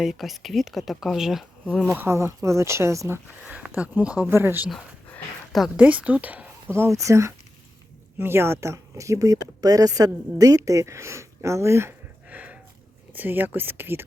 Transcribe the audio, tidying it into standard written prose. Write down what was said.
Якась квітка така вже вимахала величезна. Так, муха, обережно. Так, десь тут була оця м'ята. Її би пересадити, але це якось квітка.